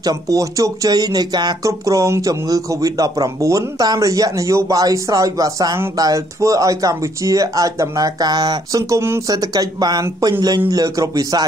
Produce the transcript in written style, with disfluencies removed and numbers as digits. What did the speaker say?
ចំពោះជោគជ័យនៃការគ្រប់គ្រងជំងឺ Covid-19 តាមរយៈនយោបាយស្រោចវ៉ាក់សាំង ដែលធ្វើឲ្យកម្ពុជាអាចដំណើរការសង្គមសេដ្ឋកិច្ចបានពេញលេញលើគ្រប់វិស័យ។